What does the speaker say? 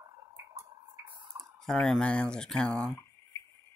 Sorry, my nails are kind of long.